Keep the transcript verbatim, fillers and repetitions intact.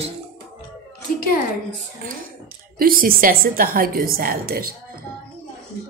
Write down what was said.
Digər isə Üst hissəsi daha gözəldir.